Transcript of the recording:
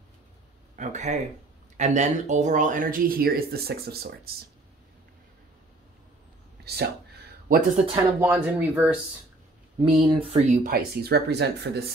Okay. And then overall energy here is the Six of Swords. So, what does the Ten of Wands in reverse mean for you, Pisces? Represent for this